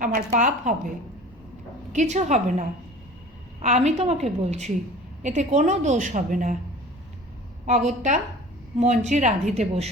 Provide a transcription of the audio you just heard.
আমার পাপ হবে। কিছু হবে না, আমি তোমাকে বলছি, এতে কোনো দোষ হবে না। অগত্যা মঞ্চে রাঁধিতে বসে।